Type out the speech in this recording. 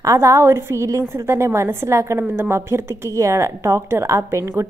അത് ആ ഒരു ഫീലിങ്സിൽ തന്നെ മനസ്സിലാക്കണമെന്നും അഭ്യർത്ഥിക്കുകയാണ് ഡോക്ടർ ആ പെൺകുട്ടി.